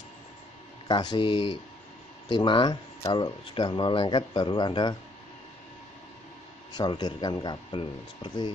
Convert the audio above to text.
Kasih timah, kalau sudah mau lengket baru Anda solderkan kabel seperti